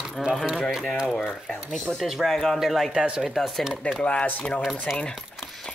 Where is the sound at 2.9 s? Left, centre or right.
Centre.